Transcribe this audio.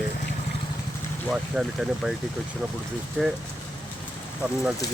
వాక్యానికని బయటికి వచ్చినప్పుడు చూస్తే సన్నటి.